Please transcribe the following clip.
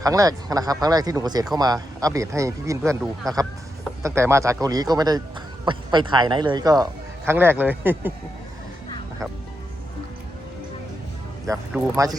ครั้งแรกนะครับ ครั้งแรกที่หนุ่มเกษตรเข้ามาอัปเดตให้พี่ๆเพื่อนดูนะครับ ตั้งแต่มาจากเกาหลีก็ไม่ได้ ไปถ่ายไหนเลยก็ครั้งแรกเลย นะครับ เดี๋ยวดูไม้